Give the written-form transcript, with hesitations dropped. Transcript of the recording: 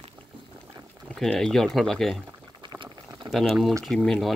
ခဲယီၢ်ထီၣ်ဘၣ်ခဲ, တၢ်နၢမူထံမ့ၢ်လီၤ